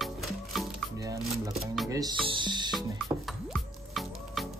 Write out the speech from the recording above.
Kemudian belakangnya guys, nih.